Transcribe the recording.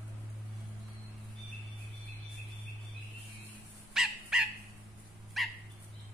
(no speech)